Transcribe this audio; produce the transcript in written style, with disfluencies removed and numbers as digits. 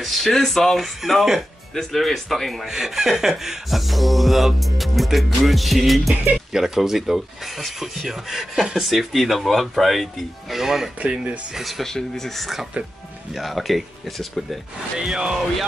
Shitty songs. Now this lyric is stuck in my head. I pull up with the Gucci. You gotta close it though. Let's put here. Safety number one priority. I don't want to clean this, especially this is carpet. Yeah, okay. Let's just put there. Hey yo,